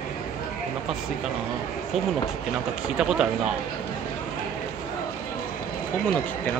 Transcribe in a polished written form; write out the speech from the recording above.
お腹すいたな。ポムの樹ってなんか聞いたことあるな。ポムの樹ってなん